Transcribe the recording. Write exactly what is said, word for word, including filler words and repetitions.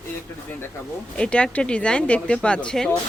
এই একটা ডিজাইন দেখাবো। এটা একটা ডিজাইন দেখতে পাচ্ছেন।